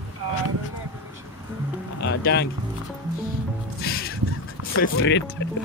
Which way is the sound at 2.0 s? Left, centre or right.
Left.